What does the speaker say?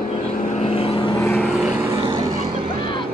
(no speech)